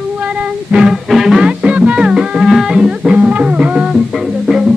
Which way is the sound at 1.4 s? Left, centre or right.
Right.